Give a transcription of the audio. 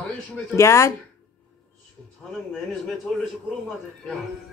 Gel. Sultanım, henüz meteoroloji kurulmadı. Ya.